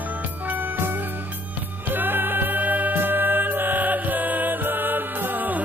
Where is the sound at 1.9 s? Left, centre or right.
Right.